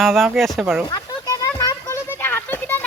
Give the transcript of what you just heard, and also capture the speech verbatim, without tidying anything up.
যাওঁকৈ আছে বাৰু।